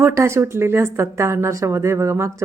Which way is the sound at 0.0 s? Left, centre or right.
Right.